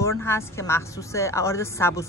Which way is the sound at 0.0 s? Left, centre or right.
Centre.